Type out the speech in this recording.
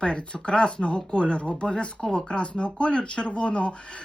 Перцю красного кольору, обов'язково красного кольору, червоного.